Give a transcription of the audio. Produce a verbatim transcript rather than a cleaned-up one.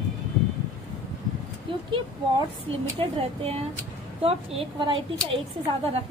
क्योंकि pots limited रहते हैं तो आप एक वैरायटी का एक से ज़्यादा रख।